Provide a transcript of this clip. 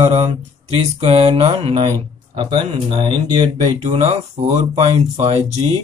வரும்? 3 ஸ்கொயர்னா 9. அப்போ 9 divide by 2னா 4.5 G.